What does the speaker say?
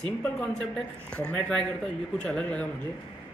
Simple concept है और मैं ट्राई करता हूँ, ये कुछ अलग लगा मुझे।